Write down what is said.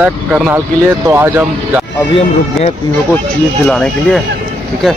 करनाल के लिए। तो आज हम अभी हम रुक गए हैं पीहू को चीज़ दिलाने के लिए, ठीक है।